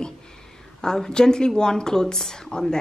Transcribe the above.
Gently worn clothes on there.